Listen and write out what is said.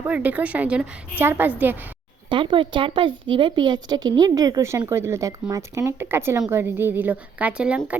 তারপরে ডেকোরেশনের জন্য চারপাশ দিয়ে, তারপরে চারপাশ দিদিভাই পেঁয়াজটাকে নিয়ে ডেকোরেশন করে দিল। দেখো মাঝখানে একটা কাঁচা লঙ্কা দিয়ে দিল, কাঁচা লঙ্কা।